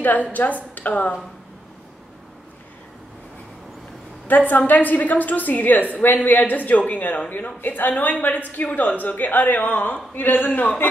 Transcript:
Just that sometimes he becomes too serious when we are just joking around, you know. It's annoying, but it's cute also. Okay, arey, he doesn't know. He